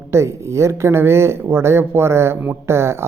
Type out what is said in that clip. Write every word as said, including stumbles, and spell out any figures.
முட்டை ஏற்கனவே உடைய போகிற முட்டை.